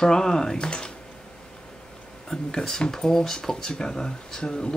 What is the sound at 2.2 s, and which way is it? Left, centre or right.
Speech, centre.